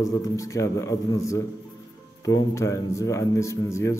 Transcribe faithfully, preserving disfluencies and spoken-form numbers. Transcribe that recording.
Hazırladığımız kağıda adınızı, doğum tarihinizi ve anne isminizi yazıyorsunuz.